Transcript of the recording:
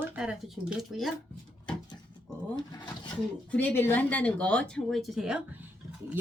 따라서 준비했고요. 그리고 9레벨로 한다는 거 참고해 주세요.